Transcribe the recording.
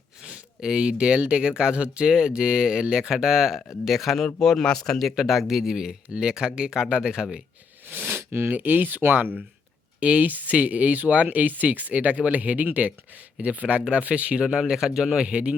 এই ডেল ট্যাগের কাজ হচ্ছে যে লেখাটা দেখানোর পর মাঝখান দিয়ে একটা দাগ দিয়ে দিবে, লেখাকে কাটা দেখাবে। H1 H1 H6 এটাকে বলে হেডিং ট্যাগ। এই যে প্যারাগ্রাফের শিরোনাম লেখার জন্য হেডিং।